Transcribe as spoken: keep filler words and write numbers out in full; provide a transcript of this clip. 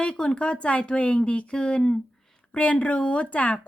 ให้คุณเข้าใจตัวเองดีขึ้น เรียนรู้จาก